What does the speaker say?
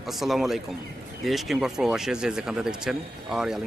আসসালামু আলাইকুম। দেশ কিংবা প্রবাসে যে যেখান থেকে দেখছেন আর।